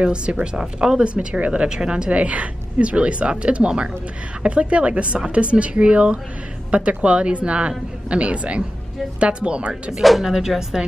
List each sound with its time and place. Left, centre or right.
0.0 s speech: right
1.0 s a woman's voice: right
1.5 s a woman's voice: right
10.0 s speech: centre